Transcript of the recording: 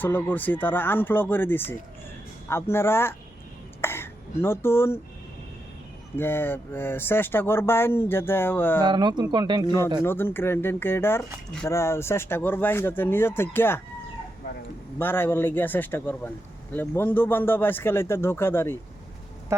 Follow করছি, তারা unfollow করে দিছে। আপনারা নতুন যে চেষ্টা করবেন যাতে যারা নতুন কন্টেন্ট ক্রিয়েটর, নতুন কন্টেন্ট ক্রিয়েটার তারা চেষ্টা করবেন যাতে নিজের থেকে বাড়াইবার লাগিয়া চেষ্টা করবেন। তাহলে বন্ধু বান্ধব আজকাল এটা ধোকাদারি।